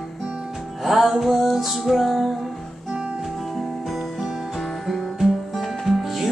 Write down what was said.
I was wrong. You.